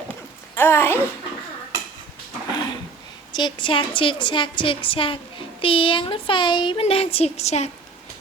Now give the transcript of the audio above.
เอ้ย ชึกชักชึกชักชึกชักเตียงรถไฟมันดังชึกชัก